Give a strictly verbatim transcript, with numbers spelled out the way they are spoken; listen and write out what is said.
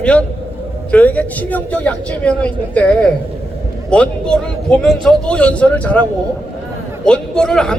저에게 치명적 약점이 하나 있는데 원고를 보면서도 연설을 잘하고 원고를 안